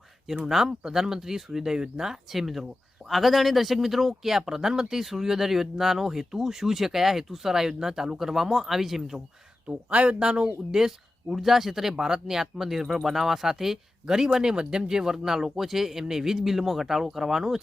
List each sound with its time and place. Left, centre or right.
0.4 s speech: centre
2.3 s speech: centre
9.6 s speech: right
10.4 s speech: centre